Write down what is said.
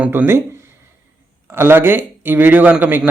ఉంటుంది. అలాగే ఈ వీడియో కనుక మీకు